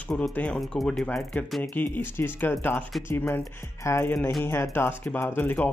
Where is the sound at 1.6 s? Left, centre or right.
Left.